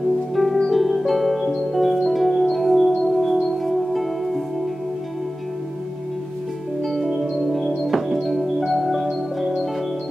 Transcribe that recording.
(no speech)